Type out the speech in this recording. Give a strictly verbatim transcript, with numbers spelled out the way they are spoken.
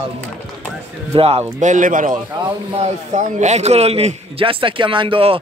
Bravo, belle parole. Calma e sangue. Eccolo lì, già sta chiamando.